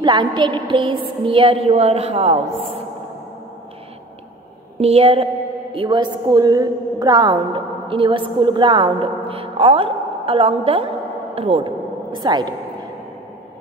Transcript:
Planted trees near your house, near your school ground, in your school ground or along the road side.